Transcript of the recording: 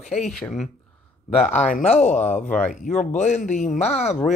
Location that I know of, right? You're blending my